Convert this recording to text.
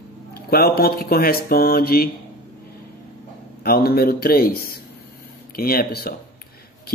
Qual é o ponto que corresponde ao número 3? Quem é, pessoal?